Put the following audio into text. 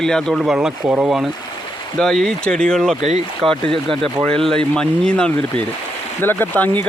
ഇല്ലാത്തതുകൊണ്ട് വെള്ളം കുറവാണ്. ഇതാ ഈ ചെടികളിലൊക്കെ ഈ മറ്റേ പുഴയിലുള്ള ഈ മഞ്ഞി എന്നാണ് ഇതിന്റെ പേര്. ഇതിലൊക്കെ തങ്ങി.